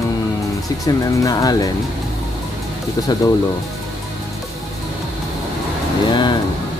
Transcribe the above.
6 mm na allen dito sa dulo. Ayan.